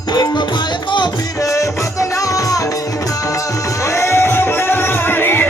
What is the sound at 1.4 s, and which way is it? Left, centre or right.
Music, left.